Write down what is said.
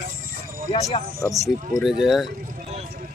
अभी पूरे जो है।